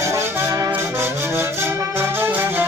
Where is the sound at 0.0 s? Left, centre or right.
Right.